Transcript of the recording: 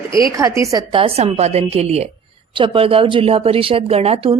एक हाती सत्ता संपादन केली आहे. चपळगाव जिल्हा परिषद गणातून.